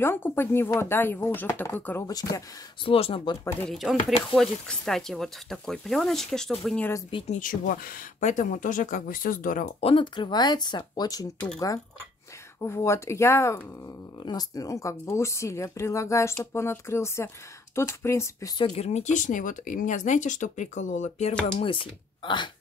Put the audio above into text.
Пленку под него, да, его уже в такой коробочке сложно будет подарить. Он приходит, кстати, вот в такой пленочке, чтобы не разбить ничего, поэтому тоже как бы все здорово. Он открывается очень туго. Вот, я, ну, как бы усилия прилагаю, чтобы он открылся. Тут, в принципе, все герметично. И вот меня, знаете, что прикололо? Первая мысль.